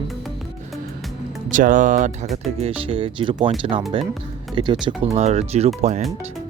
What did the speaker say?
যারা ঢাকা থেকে এসে জিরো পয়েন্টে নামবেন, এটি হচ্ছে খুলনার জিরো পয়েন্ট।